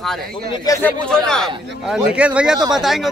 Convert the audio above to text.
तुम निकेश से पूछो ना। निकेश भैया तो बताएंगे।